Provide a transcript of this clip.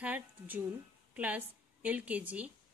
3rd June, class LKG.